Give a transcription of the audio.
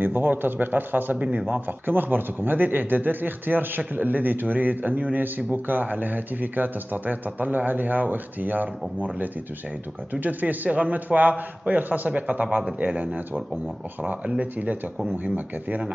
ظهور التطبيقات الخاصة بالنظام فقط. كما أخبرتكم هذه الإعدادات لاختيار الشكل الذي تريد أن يناسبك على هاتفك، تستطيع التطلع عليها واختيار الأمور التي تساعدك. توجد فيه الصيغة المدفوعة وهي الخاصة بقطع بعض الإعلانات والأمور الأخرى التي لا تكون مهمة كثيرا.